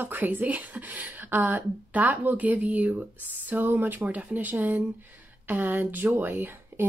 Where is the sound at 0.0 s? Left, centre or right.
Right.